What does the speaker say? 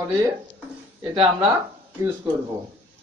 এটা আমরা ইউজ করব।